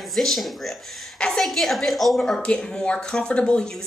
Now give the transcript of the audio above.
Transition grip. As they get a bit older or get more comfortable using